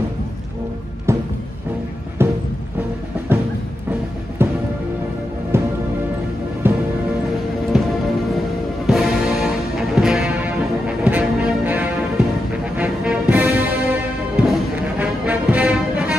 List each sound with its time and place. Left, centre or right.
1.1 s music: centre
4.4 s music: centre